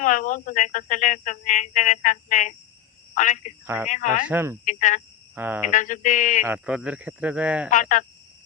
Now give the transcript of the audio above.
বলতো যে একটা ছেলে একটা মেয়ে এক জায়গায় থাকলে অনেক কিছু আর হয়। কাশেম, এটা আর এটা যদি আর তোদের ক্ষেত্রে যে হঠাৎ।